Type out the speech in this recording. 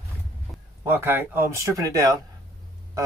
Well, okay, I'm stripping it down.